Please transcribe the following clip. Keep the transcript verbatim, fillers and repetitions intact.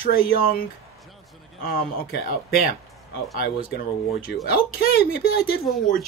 Trae Young. Um, okay. Oh, bam. Oh, I was gonna reward you. Okay, maybe I did reward you.